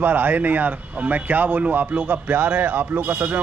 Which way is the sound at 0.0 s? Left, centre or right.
Right.